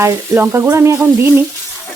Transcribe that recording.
আর লঙ্কা গুঁড়ো আমি এখন দিইনি।